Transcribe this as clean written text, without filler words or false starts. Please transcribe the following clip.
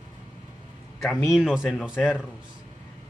Caminos en los cerros.